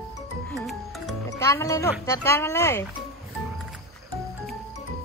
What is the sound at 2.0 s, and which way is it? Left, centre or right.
Speech, centre.